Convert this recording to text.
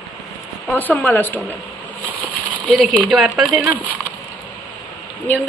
Awesome वाला stone है। ये देखिए जो एप्पल थे ना, ये उनके।